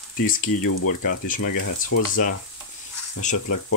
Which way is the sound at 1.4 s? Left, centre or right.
Left.